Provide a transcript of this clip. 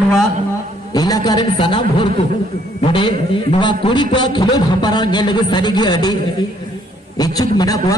ᱱᱚᱣᱟ ᱮᱞᱟᱠᱟ ᱨᱮᱱ ᱥᱟᱱᱟᱢ ᱦᱚᱲ ᱠᱚ ᱱᱚᱰᱮ ᱱᱚᱣᱟ ᱠᱩᱲᱤ ᱠᱚᱣᱟᱜ ᱠᱷᱮᱞᱳᱰ ᱦᱮᱯᱨᱟᱣ ᱧᱮᱞ ᱞᱟᱹᱜᱤᱫ ᱥᱟᱹᱨᱤᱜᱮ ᱟᱹᱰᱤ ᱤᱪᱪᱷᱩᱠ ᱢᱮᱱᱟᱜ ᱠᱚᱣᱟ।